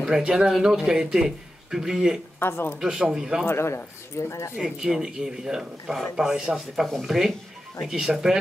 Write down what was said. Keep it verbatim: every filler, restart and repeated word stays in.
Il y en a un autre qui a été publié avant de son vivant, voilà, voilà, voilà. Et qui, qui évidemment, par, par essence n'est pas complet, et qui s'appelle.